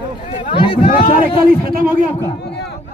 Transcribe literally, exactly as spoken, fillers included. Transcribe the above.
चार इकतालीस खत्म हो गया आपका।